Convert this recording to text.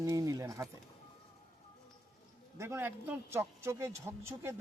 নিয়ে নিলেন হাতে, দেখুন একদম চকচকে ঝকঝকে।